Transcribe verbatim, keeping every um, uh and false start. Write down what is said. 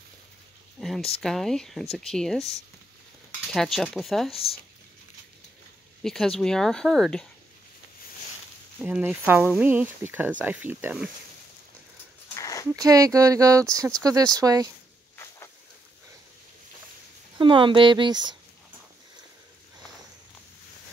And Sky and Zacchaeus catch up with us because we are a herd. And they follow me because I feed them. Okay, goaty goats, let's go this way. Come on, babies.